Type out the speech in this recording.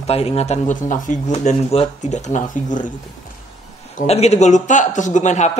Lupain ingatan gue tentang figur dan gue tidak kenal figur gitu. Tapi begitu gue lupa terus gue main HP.